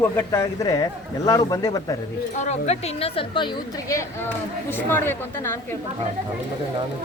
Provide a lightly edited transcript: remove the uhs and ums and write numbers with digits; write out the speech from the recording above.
ಒಗ್ಗಟ್ಟಾಗಿದ್ರೆ ಎಲ್ಲರೂ ಬಂದೇ ಬರ್ತಾರೆ ರೀ. ಅವ್ರ ಒಗ್ಗಟ್ಟು ಇನ್ನೂ ಸ್ವಲ್ಪ ಯೂತ್ರಿಗೆ ಪುಷ್ ಮಾಡಬೇಕು ಅಂತ ನಾನು ಕೇಳ್ಕೊಂತೀನಿ. ನಾನು.